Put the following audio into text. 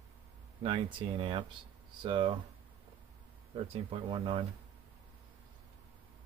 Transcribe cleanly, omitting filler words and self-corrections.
19 amps, so 13.19.